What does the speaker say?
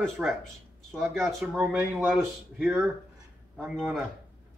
Lettuce wraps. So I've got some romaine lettuce here. I'm going to